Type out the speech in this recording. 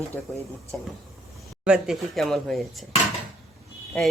করে দিচ্ছি আমি। এবার দেখি কেমন হয়েছে। এই।